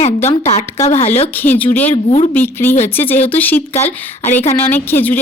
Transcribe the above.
একদম টাটকা ভালো খেজুরের গুড় বিক্রি হচ্ছে, যেহেতু শীতকাল আর এখানে অনেক খেজুরের।